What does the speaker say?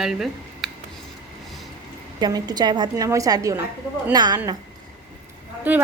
আসবে। আমি একটু চায় ভাত নিলাম, হয় আর দিও না, না আর না। তুমি।